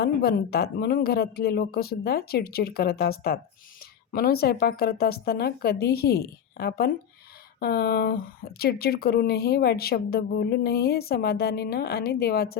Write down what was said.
बनतात. म्हणून घरातले लोकंसुद्धा चिडचिड करत असतात. म्हणून स्वयंपाक करत असताना कधीही आपण चिडचिड करू नये, वाईट शब्द बोलू नये, समाधानीनं आणि देवाचं.